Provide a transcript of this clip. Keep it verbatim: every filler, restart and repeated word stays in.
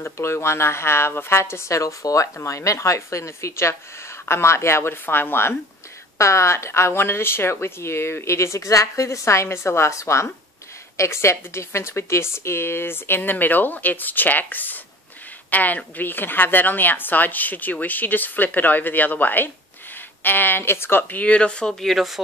The blue one I have, I've had to settle for at the moment. Hopefully in the future I might be able to find one. But I wanted to share it with you. It is exactly the same as the last one, except the difference with this is in the middle it's checks, and you can have that on the outside should you wish. You just flip it over the other way, and it's got beautiful, beautiful